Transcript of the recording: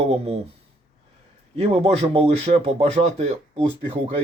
І ми можемо лише побажати успіху Україні.